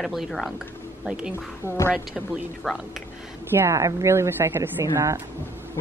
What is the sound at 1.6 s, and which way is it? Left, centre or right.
Speech, left.